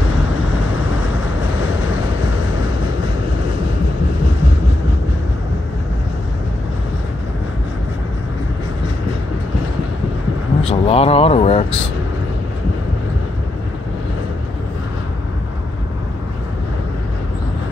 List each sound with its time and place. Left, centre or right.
10.6 s speech: centre